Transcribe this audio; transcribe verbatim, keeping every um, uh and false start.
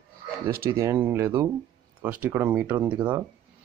Just ఇది ఏం లేదు, ఫస్ట్ ఇక్కడ మీటర్ ఉంది కదా.